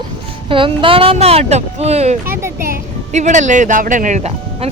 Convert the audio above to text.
എന്താണ് ആ നടപ്പ്? ഇവിടെ അല്ലേ എഴുതാ, അവിടെ എഴുതാ.